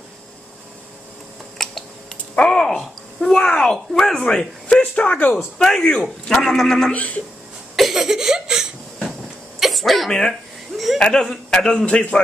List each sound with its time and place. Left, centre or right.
1.6 s typing: centre
2.3 s a sound: centre
4.2 s speech: centre
5.6 s a man's voice: centre
6.9 s a man's voice: left
7.7 s cough: centre
9.6 s throat clearing: centre
11.0 s a man's voice: centre
11.8 s a man's voice: left